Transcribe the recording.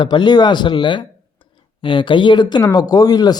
பள்ளிவாசலில் கையெடுத்து நம்ம கோவிலில்.